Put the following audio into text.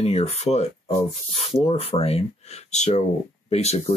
Linear foot of floor frame. So basically